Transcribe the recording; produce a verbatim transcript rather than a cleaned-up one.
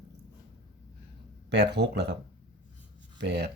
แปดหกเหรอครับ แปด